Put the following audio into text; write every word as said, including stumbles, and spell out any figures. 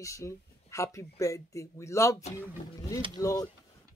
Happy birthday. We love you. You will live long.